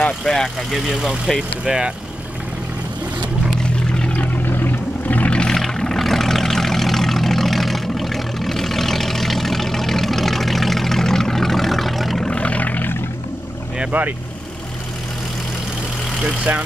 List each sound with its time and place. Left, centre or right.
0.2 s speech: centre
0.7 s speech: centre
1.6 s speech: centre
4.2 s vehicle: left
5.3 s vehicle: centre
5.6 s vehicle: centre
12.2 s vehicle: left
13.9 s speech: right
16.5 s speech: right